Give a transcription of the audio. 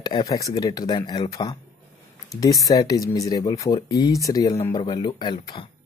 Fx greater than alpha. This set is measurable for each real number value alpha.